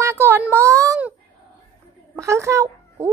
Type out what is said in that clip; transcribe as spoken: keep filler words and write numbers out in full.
มาก่อนมอง มาเข้า